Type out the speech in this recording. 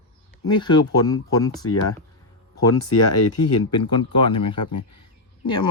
นี่คือผลเสียไอ้ที่เห็นเป็นก้อนๆใช่ไหมครับเนี่ย